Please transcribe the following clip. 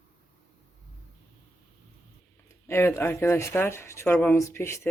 Evet arkadaşlar, çorbamız pişti.